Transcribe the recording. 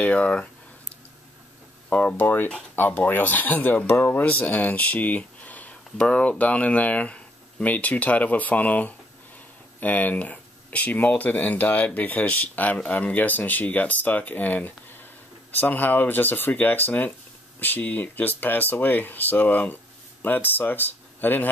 They are arboreals. They're burrowers, and she burrowed down in there, made too tight of a funnel, and she molted and died because I'm guessing she got stuck, and somehow it was just a freak accident. She just passed away. So that sucks. I didn't have